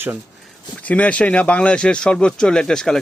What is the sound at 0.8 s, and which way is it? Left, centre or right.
Speech, left.